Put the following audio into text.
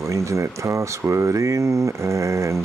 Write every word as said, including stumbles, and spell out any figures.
My internet password in and